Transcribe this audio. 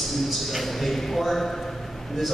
Students of Bethel Park. And there's